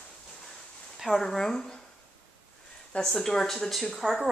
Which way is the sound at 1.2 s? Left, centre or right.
Centre.